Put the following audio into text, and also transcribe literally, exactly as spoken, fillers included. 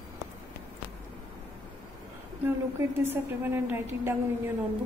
Now look at this everyone and write it down in your notebook.